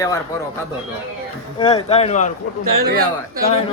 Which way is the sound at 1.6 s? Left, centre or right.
Centre.